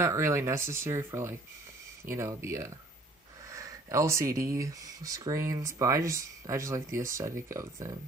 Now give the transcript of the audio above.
Not really necessary for, like, you know, the LCD screens, but I just like the aesthetic of them.